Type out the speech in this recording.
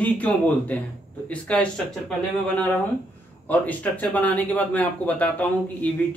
क्यों बोलते हैं। तो इसका स्ट्रक्चर पहले मैं बना रहा हूं और स्ट्रक्चर बनाने के बाद मैं आपको बताता हूं कि EBT।